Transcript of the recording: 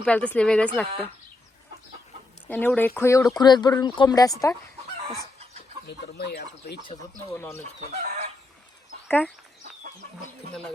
प्यायला तसले वेगळंच लागतं. आणि एवढं एक एवढं खुरत भरून कोंबड्या असतात. मी तर मग आता तर इच्छाच होत नाही नॉनव्हेज खायची. का? फिरायला.